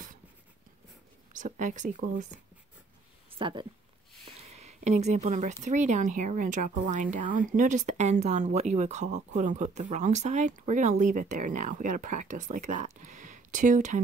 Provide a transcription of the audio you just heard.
So x equals 7. In example number 3 down here, we're going to drop a line down. Notice the ends on what you would call, quote unquote, the wrong side. We're going to leave it there now. We got to practice like that. 2 times